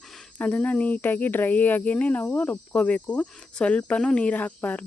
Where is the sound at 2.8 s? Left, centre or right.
Left.